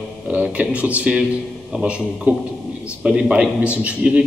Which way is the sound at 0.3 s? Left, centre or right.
Centre.